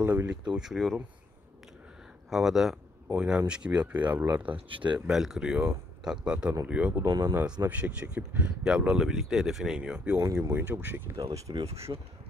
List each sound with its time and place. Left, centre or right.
0.0 s speech: right
0.3 s speech: centre
2.2 s speech: centre; by 4.6 s right
4.6 s speech: right
4.9 s speech: centre
7.1 s speech: right
7.6 s speech: centre
9.8 s speech: centre
10.2 s speech: right
10.5 s speech: right
11.5 s speech: right
11.9 s speech: right